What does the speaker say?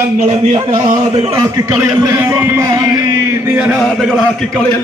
ഞങ്ങളെ നീ അനാഥകളാക്കി കളയല്ലേ റഹ്മാനേ, നീ അനാഥകളാക്കി കളയല്ലേ.